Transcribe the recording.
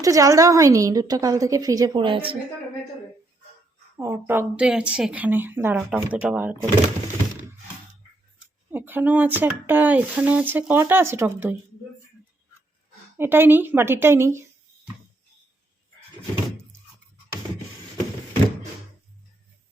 একটু জাল দেওয়া হয়নি, দুধটা কাল থেকে ফ্রিজে পড়ে আছে। ও টক দই আছে এখানে, দাঁড়াও টক দইটা বার করি। এখানেও আছে একটা, এখানে আছে, কটা আছে টক দই? এটাই নিই, বাটিরটাই নিই।